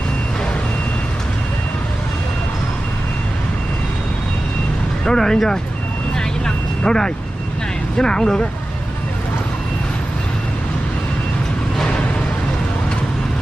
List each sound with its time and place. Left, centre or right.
5.0 s speech: centre
6.1 s vehicle: centre
8.0 s speech: centre
11.8 s a sound: left